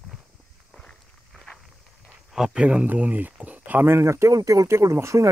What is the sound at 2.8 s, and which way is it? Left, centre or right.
Speech, right.